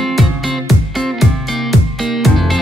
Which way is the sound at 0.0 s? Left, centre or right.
Centre.